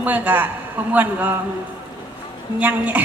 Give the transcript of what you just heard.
Mơ gơ pơmuan gơ nhang nhẹ.